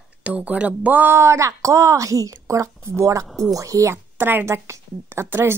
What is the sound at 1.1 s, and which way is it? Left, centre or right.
A woman's voice, right.